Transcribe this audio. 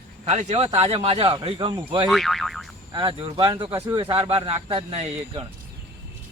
ખાલી ચેવો તાજે માજે હકડી કમ ઊભો હી. આ જોરબાન તો કશું સાર બાર નાખતા જ નહીં એક ગણ.